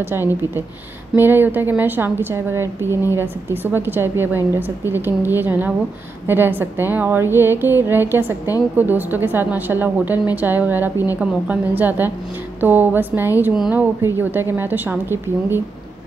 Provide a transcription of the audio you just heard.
चाय नहीं पीते। मेरा ये होता है कि मैं शाम की चाय बगैर पिए नहीं रह सकती, सुबह की चाय पिए बगैर नहीं रह सकती, लेकिन ये जो है ना वो रह सकते हैं। और ये है कि रह क्या सकते हैं, इनको दोस्तों के साथ माशाल्लाह होटल में चाय वगैरह पीने का मौका मिल जाता है, तो बस मैं ही जो हूँ ना वो फिर ये होता है कि मैं तो शाम की पीऊँगी।